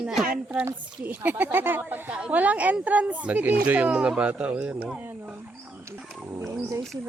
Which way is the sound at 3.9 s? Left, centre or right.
Centre.